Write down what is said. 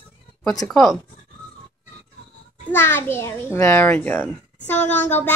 What's it called? Library. Very good. So we're going to go back.